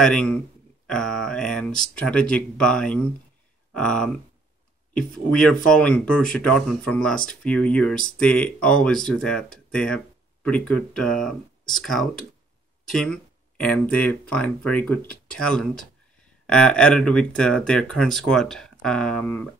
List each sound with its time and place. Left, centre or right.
0.0 s speech: centre